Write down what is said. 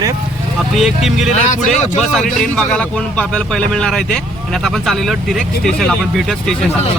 आपली एक टीम गेलेली आहे पुढे बस आणि ट्रेन बघायला, कोण आपल्याला पहिलं मिळणार आहे ते. आणि आता आपण चाललेलो डिरेक्ट स्टेशनला, आपण भेटत स्टेशनला.